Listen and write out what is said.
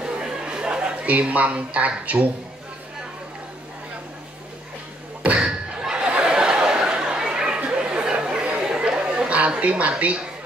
Imam Tajug. Mati mati.